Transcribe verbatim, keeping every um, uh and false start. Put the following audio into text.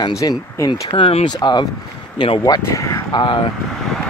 In, in terms of, you know, what uh,